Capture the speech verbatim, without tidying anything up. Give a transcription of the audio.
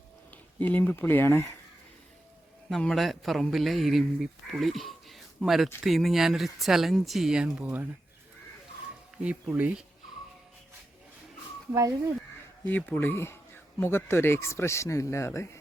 ഇലിമ്പിപ്പുളിയാണ് നമ്മുടെ പറമ്പിലെ ഇലിമ്പിപ്പുളി മരത്തിൽ നിന്ന് ഞാനൊരു ചലഞ്ച് ചെയ്യാൻ പോവാണ്. ഈ പുളി ഈ പുളി മുഖത്തൊരു എക്സ്പ്രഷനും ഇല്ലാതെ.